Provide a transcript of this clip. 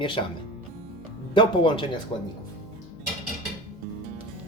Mieszamy do połączenia składników.